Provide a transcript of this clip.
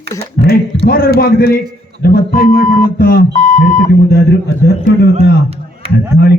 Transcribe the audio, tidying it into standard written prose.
Right corner ಭಾಗದಲ್ಲಿ double Thi hold ಮಾಡುವಂತ ಹಿಡಿತಕ್ಕೆ ಮುಂದಾದ್ರು. ಅದು ಹತ್ಕೊಂಡುವಂತ ದಾಳಿ.